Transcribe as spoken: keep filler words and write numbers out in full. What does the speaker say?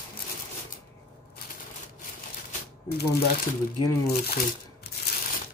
We're going back to the beginning real quick.